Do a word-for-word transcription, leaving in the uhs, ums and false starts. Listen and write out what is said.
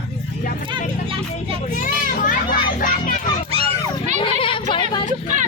ভয় পাচ্ছে।